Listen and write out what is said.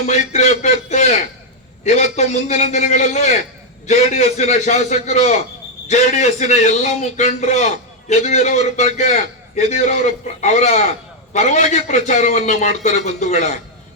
ಮೈತ್ರಿ ಅಭ್ಯರ್ಥಿ. ಇವತ್ತು ಮುಂದಿನ ದಿನಗಳಲ್ಲಿ ಜೆಡಿಎಸ್ನ ಶಾಸಕರು, ಜೆಡಿಎಸ್ನ ಎಲ್ಲ ಮುಖಂಡರು ಯದುವೀರವರ ಬಗ್ಗೆ, ಯದುವೀರವರ ಅವರ ಪರವಾಗಿ ಪ್ರಚಾರವನ್ನ ಮಾಡ್ತಾರೆ ಬಂಧುಗಳ.